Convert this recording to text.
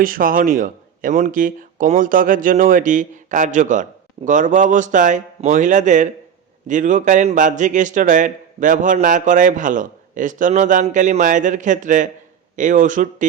সহনীয়, এমনকি কোমল ত্বকের জন্যও এটি কার্যকর। গর্ভাবস্থায় মহিলাদের দীর্ঘকালীন বাহ্যিক স্টেরয়েড ব্যবহার না করাই ভালো। স্তন্যদানকারী মায়েদের ক্ষেত্রে এই ওষুধটি।